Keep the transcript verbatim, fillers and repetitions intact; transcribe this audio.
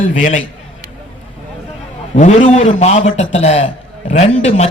வேலை. ஒரு ஒரு மாவட்டத்துல ரெண்டு.